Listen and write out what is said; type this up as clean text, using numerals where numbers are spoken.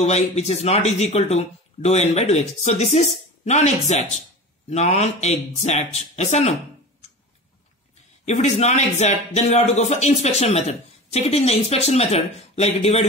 Y, which is not is equal to dou n by dou x. So this is non-exact. Non-exact. Yes or no? If it is non-exact, then we have to go for inspection method. Check it in the inspection method, like divide.